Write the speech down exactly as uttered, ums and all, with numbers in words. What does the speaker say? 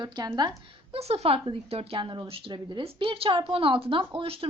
Dikdörtgenden nasıl farklı dikdörtgenler oluşturabiliriz? bir çarpı on altıdan oluşturmak.